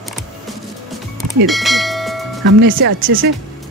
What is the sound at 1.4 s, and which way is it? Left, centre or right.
Bell, centre.